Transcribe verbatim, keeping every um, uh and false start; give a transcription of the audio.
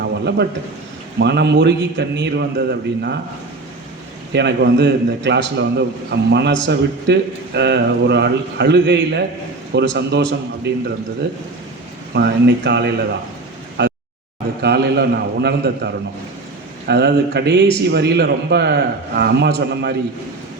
இல்லை. பட் மனம் உருகி கண்ணீர் வந்தது அப்படின்னா எனக்கு வந்து இந்த கிளாஸில் வந்து மனசை விட்டு அஹ், ஒரு அழு அழுகையில் ஒரு சந்தோஷம் அப்படின்றது இன்னைக்கு காலையில் தான். அது காலையில் நான் உணர்ந்த தருணம். அதாவது கடைசி வரியில் ரொம்ப அம்மா சொன்ன மாதிரி.